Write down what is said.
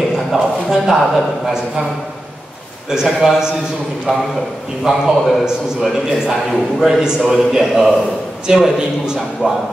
以看到，foodpanda 的品牌形象的相关系数平方后的数值为0.315，Uber Eats 为0.225，皆为低度相关。